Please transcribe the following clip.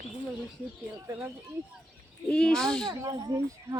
ইস।